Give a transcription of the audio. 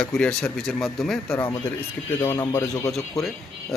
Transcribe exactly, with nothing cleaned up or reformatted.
Courier সার্ভিসের মাধ্যমে, তারা আমাদের স্ক্রিপ্টে দেওয়া নাম্বারে যোগাযোগ করে।